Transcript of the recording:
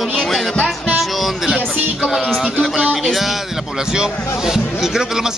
Como es la participación de la colectividad, de la población, y creo que lo más